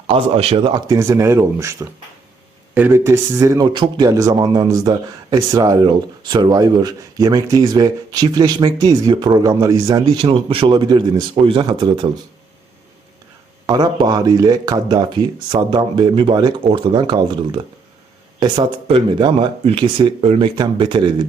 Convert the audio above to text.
Az aşağıda Akdeniz'de neler olmuştu? Elbette sizlerin o çok değerli zamanlarınızda Esra Erol, Survivor, Yemekteyiz ve Çiftleşmekteyiz gibi programlar izlendiği için unutmuş olabilirdiniz. O yüzden hatırlatalım. Arap Baharı ile Kaddafi, Saddam ve Mübarek ortadan kaldırıldı. Esad ölmedi ama ülkesi ölmekten beter edildi.